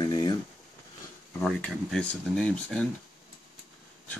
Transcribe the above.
a.m. I've already cut and pasted the names in to